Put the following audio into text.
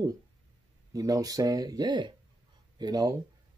You know what I'm saying? Yeah. You know.